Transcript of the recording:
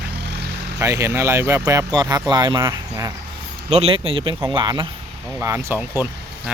ใครเห็นอะไรแวบๆก็ทักไลน์มานะฮะ รถเล็กเนี่ยจะเป็นของหลานนะของหลาน2 คนนะ